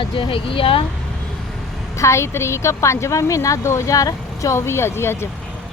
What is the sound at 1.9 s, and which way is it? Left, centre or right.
A woman's voice, left.